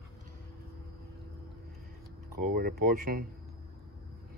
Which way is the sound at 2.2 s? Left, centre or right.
Right.